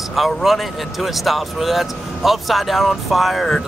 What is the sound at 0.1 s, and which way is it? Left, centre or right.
Speech, centre.